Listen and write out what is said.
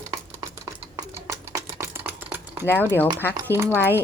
แล้วเดี๋ยวพักทิ้งไว้